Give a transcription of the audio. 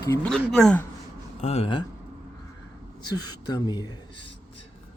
Brudne, ale cóż tam jest?